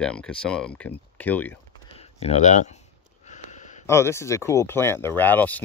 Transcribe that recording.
Them, because some of them can kill you. You know that? Oh, this is a cool plant, the rattlesnake.